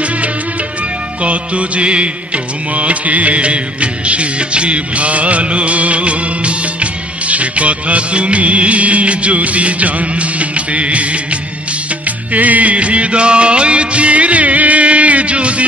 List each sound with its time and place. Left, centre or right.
1.2 s music: right
12.3 s music: right